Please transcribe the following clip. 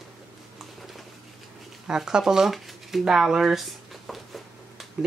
A couple of dollars.